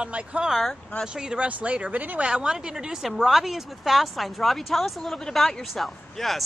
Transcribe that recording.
On my car. I'll show you the rest later. But anyway, I wanted to introduce him. Robbie is with FASTSIGNS. Robbie, tell us a little bit about yourself. Yeah,